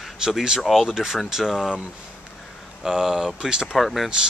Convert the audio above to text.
So these are all the different police departments.